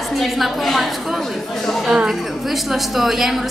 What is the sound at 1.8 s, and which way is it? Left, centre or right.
A woman's voice, centre.